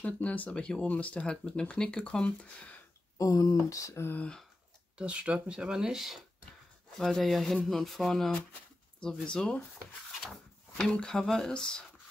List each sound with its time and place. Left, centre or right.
0.0 s speech: centre
3.2 s speech: left
4.0 s speech: left
4.9 s speech: centre